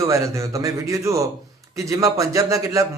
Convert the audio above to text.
Viral થયો. તમે video જુઓ કે જેમાં પંજાબના કેટલાક